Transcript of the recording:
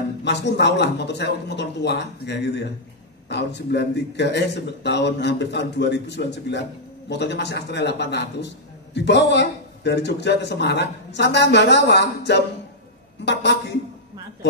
Mas pun tahu lah motor saya waktu motor tua kayak gitu ya. Tahun 93 tahun hampir tahun 2099 motornya masih Astrea 800, dibawa dari Jogja ke Semarang sampai Ambarawa jam 4 pagi.